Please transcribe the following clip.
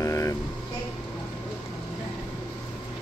Check.